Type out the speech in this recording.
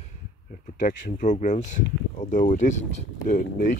protection programs, although it isn't the